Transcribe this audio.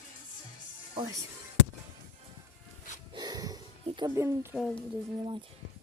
Ось. І кабіну треба буде знімати.